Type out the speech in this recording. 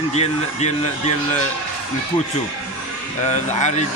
ديال الكتب، العارض.